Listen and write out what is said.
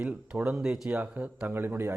தொடர்ந்தேச்சியாக தங்களினுடைய.